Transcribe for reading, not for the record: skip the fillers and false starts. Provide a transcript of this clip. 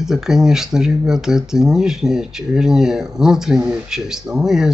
Это, конечно, ребята, это нижняя, вернее, внутренняя часть, но мы ее